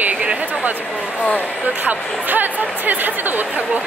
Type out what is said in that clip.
얘기를 해줘가지고 또 다 사체 사지도 못하고.